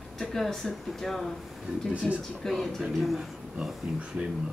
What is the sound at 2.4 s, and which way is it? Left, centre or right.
Speech, centre.